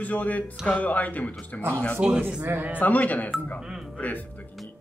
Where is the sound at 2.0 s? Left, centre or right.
Centre.